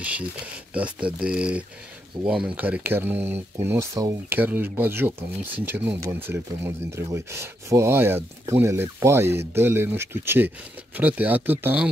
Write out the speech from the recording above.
Și de-astea de oameni care chiar nu cunosc sau chiar își bat joc. Nu, sincer, nu vă înțeleg pe mulți dintre voi. Fă aia, pune-le paie, dă-le nu știu ce. Frate, atâta am.